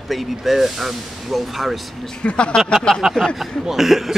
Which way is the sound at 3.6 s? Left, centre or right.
Centre.